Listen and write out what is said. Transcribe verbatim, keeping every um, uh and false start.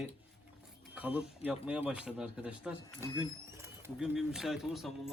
Kalıp yapmaya başladı arkadaşlar. Bugün bugün bir müsait olursam bunlar